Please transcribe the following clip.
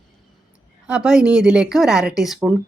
അപ്പോൾ ഇനി ഇതിലേക്ക് ഒരു അര ടീസ്പൂൺ